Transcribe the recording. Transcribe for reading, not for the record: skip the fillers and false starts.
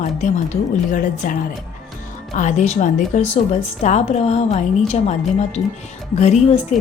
माध्यमातून उलगडत जाणार आहे. आदेश बांदेकरसोबत स्टार प्रवाह वाहिनीच्या माध्यमातून घरी बसले.